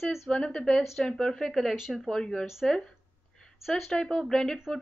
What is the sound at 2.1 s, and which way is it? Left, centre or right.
Speech, centre.